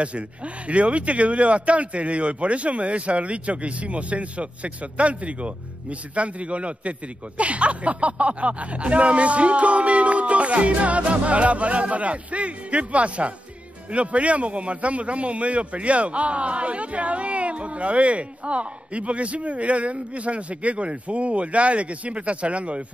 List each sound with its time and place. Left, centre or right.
0.7 s speech: right